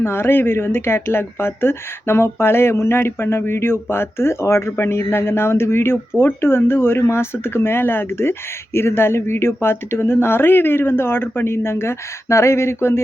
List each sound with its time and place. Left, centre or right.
0.0 s speech: left